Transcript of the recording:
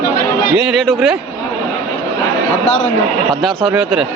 ಏನು ರೇಟ್ ಹೋಗ್ರಿ? 16,000 ಹೇಳ್ತೀರಿ.